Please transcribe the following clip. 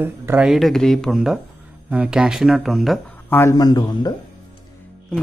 Dried grape ഉണ്ട്, കാഷ്യൂനട്ടുണ്ട്, ആൽമണ്ടും ഉണ്ട്.